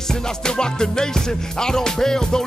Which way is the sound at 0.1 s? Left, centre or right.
Left.